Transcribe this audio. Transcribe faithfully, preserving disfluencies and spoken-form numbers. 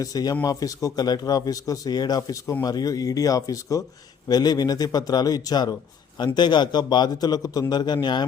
CM ఆఫీస్కు, collector ఆఫీస్కు, CID ఆఫీస్కు మరియు ఈడీ ఆఫీస్కు వెళ్లి వినతి పత్రాలు ఇచ్చారు. అంతేగాక బాధితులకు తొందరగా న్యాయం.